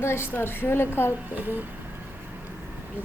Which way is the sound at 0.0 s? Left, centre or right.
Left.